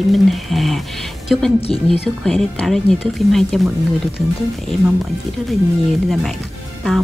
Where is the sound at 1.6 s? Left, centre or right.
Left.